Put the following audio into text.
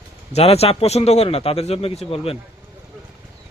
যারা চা পছন্দ করে না তাদের জন্য কিছু বলবেন?